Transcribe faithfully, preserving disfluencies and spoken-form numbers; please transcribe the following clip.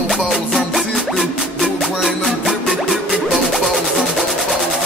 Fours, I'm tipping. Wood grain, I'm gripping, gripping. Four fours, I'm four fours.